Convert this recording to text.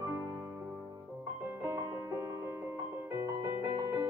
(no speech)